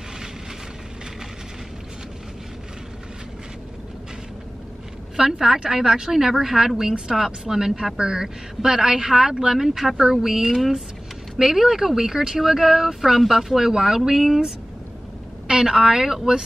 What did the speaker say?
Fun fact, I've actually never had Wingstop's lemon pepper, but I had lemon pepper wings maybe like a week or two ago from Buffalo Wild Wings, and I was